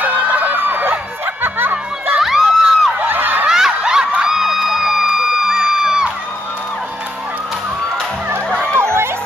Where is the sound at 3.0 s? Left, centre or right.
Right.